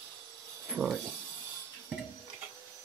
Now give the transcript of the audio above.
Right.